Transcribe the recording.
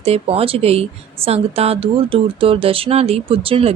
تے پہنچ گئی۔ سنگتاں دور دور توں درشناں لئی پجن لگیاں۔